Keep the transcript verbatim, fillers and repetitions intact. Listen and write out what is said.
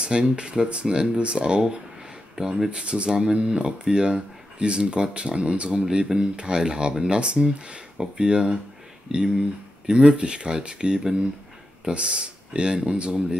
Hängt letzten Endes auch damit zusammen, ob wir diesen Gott an unserem Leben teilhaben lassen, ob wir ihm die Möglichkeit geben, dass er in unserem Leben